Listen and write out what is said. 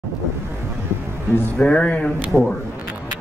Is very important.